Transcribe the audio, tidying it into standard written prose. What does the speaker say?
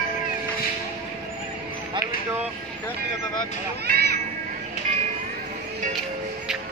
Hi window. ಕೇಳಿಸ್ತಿದೆ.